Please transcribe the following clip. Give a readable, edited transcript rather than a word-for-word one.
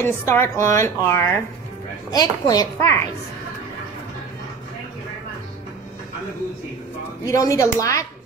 And start on our eggplant fries. You don't need a lot.